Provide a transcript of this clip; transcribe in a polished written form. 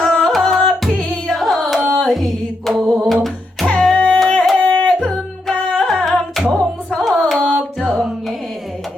피어 있고 해금강 총석정에.